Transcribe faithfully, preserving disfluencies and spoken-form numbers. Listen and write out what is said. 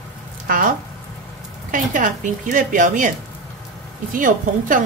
好，看一下饼皮的表面已经有膨胀。